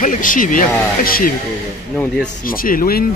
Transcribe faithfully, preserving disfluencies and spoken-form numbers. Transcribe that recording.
بحال الشيبي ياك، بحال الشيبي. اللون ديال السما. شتي لوين.